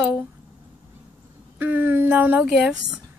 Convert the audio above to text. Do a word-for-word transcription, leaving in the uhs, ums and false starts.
Mm, no, no gifts.